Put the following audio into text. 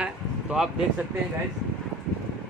तो आप देख सकते हैं गाइस।